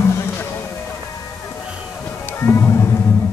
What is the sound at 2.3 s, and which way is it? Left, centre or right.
Music, left.